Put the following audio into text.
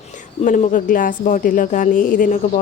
మనం ఒక గ్లాస్ బాటిల్లో కానీ ఏదైనా ఒక.